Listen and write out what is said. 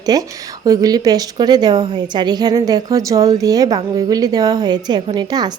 ওইগুলি পেস্ট করে দেওয়া হয়েছে। আর এখানে দেখো জল দিয়ে বাঙ্গুইগুলি দেওয়া হয়েছে। এখন এটা আস্তে।